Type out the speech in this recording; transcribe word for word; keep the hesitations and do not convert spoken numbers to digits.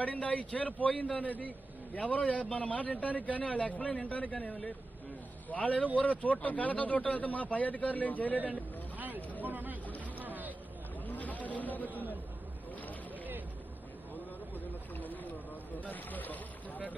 పడిందా, ఈ చేను పోయిందా అనేది ఎవరో మన మాట వినటానికి కానీ వాళ్ళు ఎక్స్ప్లెయిన్ వినటానికి కానీ ఏం లేదు. వాళ్ళు ఏదో ఊరగా చూడటం, కళ్ళతో చూడటం అయితే మా పై అధికారులు ఏం చేయలేదండి.